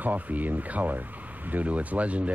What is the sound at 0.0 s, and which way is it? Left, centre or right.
Speech, right.